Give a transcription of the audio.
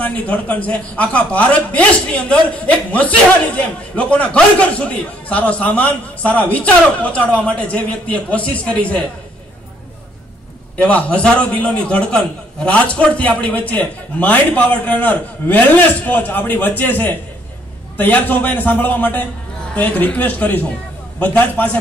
ધડકન છે. આખા ભારત દેશની અંદર એક મસીહાની જેમ લોકોના ઘર ઘર સુધી સારો સામાન, સારા વિચારો પહોંચાડવા માટે જે વ્યક્તિએ કોશિશ કરી છે, એવા હજારો દિલોની ધડકન રાજકોટથી આપણી વચ્ચે mind power trainer, wellness coach આપણી વચ્ચે છે. તૈયાર છો ભાઈને સાંભળવા માટે? તો એક રિક્વેસ્ટ કરીશું બધા જ પાસે.